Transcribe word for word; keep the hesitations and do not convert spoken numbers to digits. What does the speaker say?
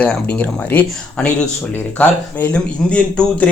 அப்படிங்கிற மாதிரி அனிருத் சொல்லியிருக்கார். மேலும் இந்தியன் டூ.